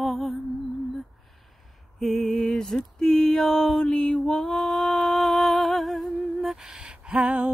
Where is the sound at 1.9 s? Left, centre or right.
Centre.